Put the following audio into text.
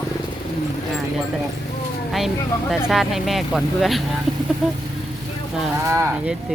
เดี๋ยวจะ ให้ตาชาติให้แม่ก่อนเพื่อน ให้ยาย